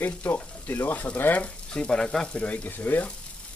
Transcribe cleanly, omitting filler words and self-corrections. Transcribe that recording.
Esto te lo vas a traer, ¿sí? Para acá, espero ahí que se vea.